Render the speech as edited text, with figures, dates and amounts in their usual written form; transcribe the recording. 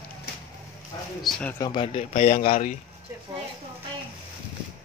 Seragam batik Bhayangkari.